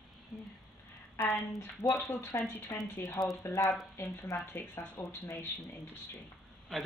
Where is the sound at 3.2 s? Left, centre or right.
Left.